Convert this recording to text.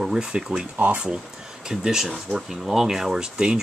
Horrifically awful conditions, working long hours, dangerous.